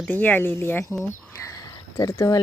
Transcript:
आलेली आहे. तर तुम्हाला.